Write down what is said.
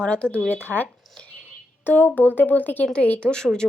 তো দূরে থাক। তো বলতে বলতে কিন্তু এই তো সূর্য।